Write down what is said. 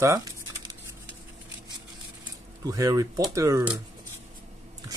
Tá? Do Harry Potter.